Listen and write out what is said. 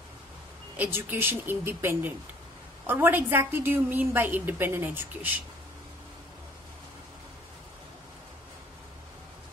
Education independent? Or what exactly do you mean by independent education?